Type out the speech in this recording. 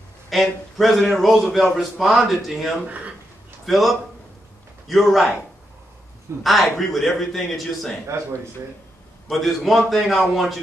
And President Roosevelt responded to him, "Philip, you're right. I agree with everything that you're saying. That's what he said. But there's one thing I want you